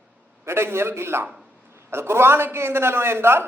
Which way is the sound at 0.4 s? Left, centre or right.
Right.